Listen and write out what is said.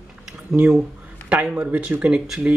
new timer which you can actually